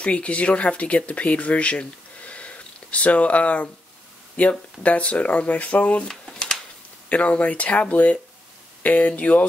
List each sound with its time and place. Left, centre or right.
0.0 s speech: left
6.0 s a sound: centre
7.1 s speech: left